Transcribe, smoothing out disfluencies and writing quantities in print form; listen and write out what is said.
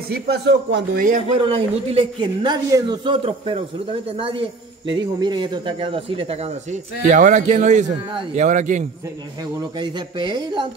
Sí pasó cuando ellas fueron las inútiles que nadie de nosotros, pero absolutamente nadie, le dijo, miren, esto está quedando así, le está quedando así. ¿Y ahora quién lo hizo? Nadie. ¿Y ahora quién? Según lo que dice P,